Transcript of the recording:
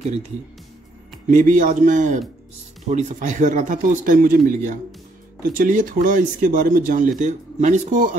करी थी। May be आज मैं थोड़ी सफाई कर रहा था तो उस टाइम मुझे मिल गया। तो चलिए थोड़ा इसके बारे में जान लेते हैं। मैंने इसको